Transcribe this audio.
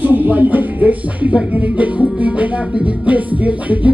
Like quick bitch, banging in your coupe even after your disc gives to give.